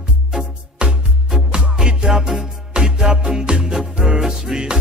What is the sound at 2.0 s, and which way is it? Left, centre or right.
Music, centre.